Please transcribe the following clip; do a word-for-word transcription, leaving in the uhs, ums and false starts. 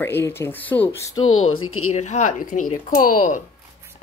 For eating soup, stews. You can eat it hot, you can eat it cold.